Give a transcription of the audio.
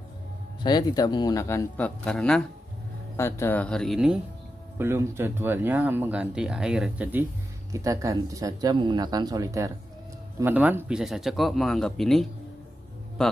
Saya tidak menggunakan bak karena pada hari ini belum jadwalnya mengganti air, jadi kita ganti saja menggunakan soliter. Teman-teman bisa saja kok menganggap ini bak.